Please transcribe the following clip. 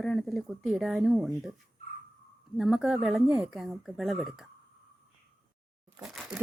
ഒരെണ്ണത്തിൽ കുത്തിയിടാനും ഉണ്ട്. നമുക്ക് വിളഞ്ഞതൊക്കെ നമുക്ക് വിളവെടുക്കാം. ഇത്.